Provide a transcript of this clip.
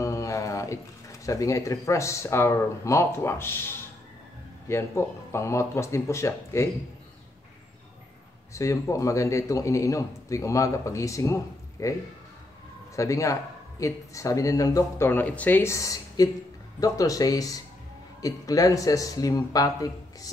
Sabi nga, it refresh our mouthwash. Yan po, pang mouthwash din po siya. Okay? So yun po, maganda itong iniinom tuwing umaga pagising mo. Okay? Sabi nga, sabi din ng doktor, no, doctor says it cleanses lymphatic.